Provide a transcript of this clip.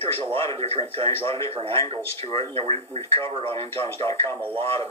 There's a lot of different things, a lot of different angles to it. You know, we've covered on endtimes.com a lot.